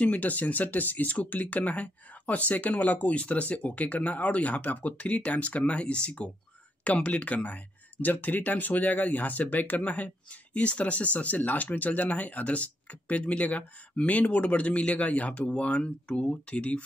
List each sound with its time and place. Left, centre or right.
0.0 s speech: left